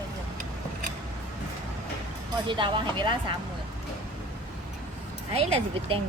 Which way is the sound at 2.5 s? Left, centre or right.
Centre.